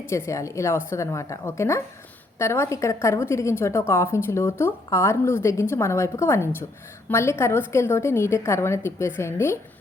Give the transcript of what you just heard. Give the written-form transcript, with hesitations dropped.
చేసేయాలి. ఇలా వస్తుంది అనమాట. ఓకేనా? తర్వాత ఇక్కడ కర్వ్ తిరిగిన చోట ఒక హాఫ్ ఇంచు లోతు, ఆర్మ్ లూజ్ తగ్గించి మన వైపుకు 1 ఇంచు. మళ్ళీ కర్వ్ స్కేల్ తోటి నీట్గా కర్వ్ అనేది తిప్పేసేయండి.